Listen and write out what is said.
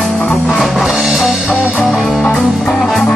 (no speech)